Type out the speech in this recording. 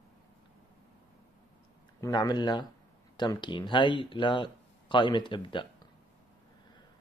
ونعمل لها تمكين. هاي لقائمة ابدأ.